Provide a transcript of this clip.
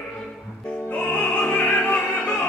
Dove mortale.